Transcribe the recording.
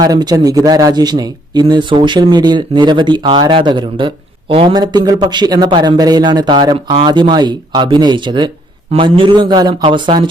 ആരംഭിച്ച നികിത രാജേഷിന് ഇന്ന് സോഷ്യൽ മീഡിയയിൽ നിരവധി ആരാധകരുണ്ട്. ഓമനത്തിങ്കൾ പക്ഷി എന്ന പരമ്പരയിലാണ് താരം ആദ്യമായി അഭിനയിച്ചത്. മഞ്ഞുരുകും കാലം അവസാനിച്ചു.